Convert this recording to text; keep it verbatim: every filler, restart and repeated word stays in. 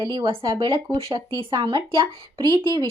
ಹೊಸ ಬೆಳಕು, ಶಕ್ತಿ, ಸಾಮರ್ಥ್ಯ, ಪ್ರೀತಿ.